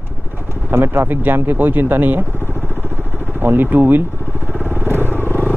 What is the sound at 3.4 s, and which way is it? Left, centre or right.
Speech, right.